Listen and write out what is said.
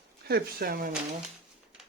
Hepsi hemen hemen.